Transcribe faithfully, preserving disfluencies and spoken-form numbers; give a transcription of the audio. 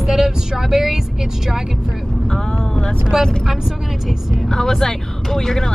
Instead of strawberries, it's dragon fruit. Oh, that's what I was thinking. But I'm still gonna taste it. I was like, oh, you're gonna